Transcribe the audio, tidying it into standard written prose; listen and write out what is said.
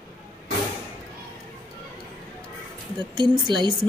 The thin slice, no?